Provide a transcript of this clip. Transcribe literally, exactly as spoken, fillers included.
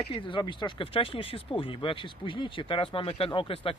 Lepiej zrobić troszkę wcześniej niż się spóźnić, bo jak się spóźnicie, teraz mamy ten okres taki.